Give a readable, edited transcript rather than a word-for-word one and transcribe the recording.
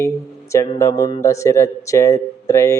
Chandamunda శిరచ్ఛేత్రే.